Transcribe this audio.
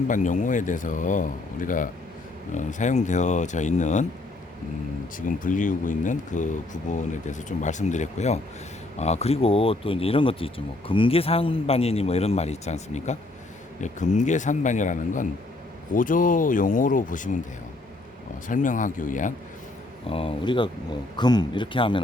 용어에 대해서 우리가 사용되어져 있는 지금 불리우고 있는 그 부분에 대해서 좀 말씀드렸고요. 아, 그리고 또 이제 이런 것도 있죠. 뭐 금계산반이니 뭐 이런 말이 있지 않습니까? 예, 금계산반이라는 건 보조 용어로 보시면 돼요. 설명하기 위한 우리가 뭐 금 이렇게 하면.